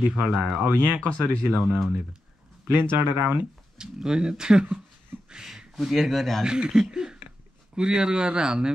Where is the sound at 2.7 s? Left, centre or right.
Right.